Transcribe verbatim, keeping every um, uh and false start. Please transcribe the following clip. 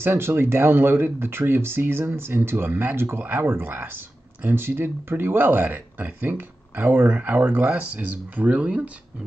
Essentially downloaded the Tree of Seasons into a magical hourglass, and she did pretty well at it, I think. Our hourglass is brilliant.